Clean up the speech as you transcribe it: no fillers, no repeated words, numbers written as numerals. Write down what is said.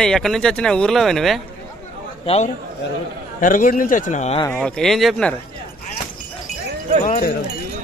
ఎక్కడి నుంచి వచ్చినా? ఊర్లో నువ్వే? ఎవరు? ఎర్రగూడి నుంచి వచ్చినావా? ఓకే, ఏం చెప్పినారు?